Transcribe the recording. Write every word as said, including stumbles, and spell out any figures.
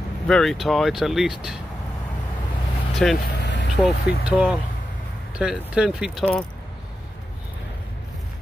Very tall. It's at least ten, twelve feet tall, ten, ten feet tall.